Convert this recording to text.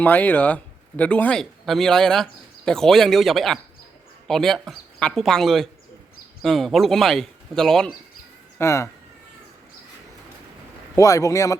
ไหมเหรอ เดี๋ยวดูให้ถ้ามีอะไรนะ แต่ขออย่างเดียวอย่าไปอัด ตอนเนี้ย อัดปุ๊บพังเลย เออเพราะลูกมันใหม่ มันจะร้อน เพราะว่าไอ้พวกเนี้ยมัน